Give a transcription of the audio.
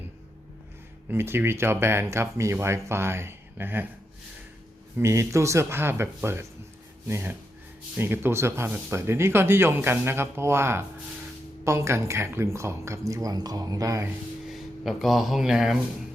มีทีวีจอแบนครับ มี Wi-Fi นะฮะ มีตู้เสื้อผ้าแบบเปิด นี่ฮะ นี่คือตู้เสื้อผ้าแบบเปิด เดี๋ยวนี้ก็นิยมกันนะครับ เพราะว่า ป้องกันแขกลืมของครับ นี่วางของได้ แล้วก็ห้องน้ำ